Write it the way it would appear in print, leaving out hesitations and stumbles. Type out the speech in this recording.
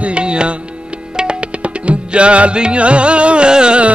دیاں جالیاں۔